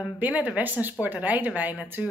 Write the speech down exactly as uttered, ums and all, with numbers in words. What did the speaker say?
Binnen de westernsport rijden wij natuurlijk.